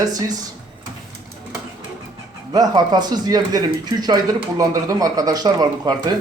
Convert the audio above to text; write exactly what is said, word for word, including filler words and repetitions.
Sessiz ve hatasız diyebilirim. iki üç aydır kullandırdığım arkadaşlar var bu kartı.